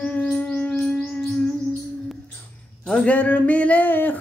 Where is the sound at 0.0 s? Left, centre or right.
Left.